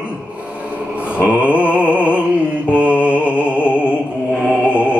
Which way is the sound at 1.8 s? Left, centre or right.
Left.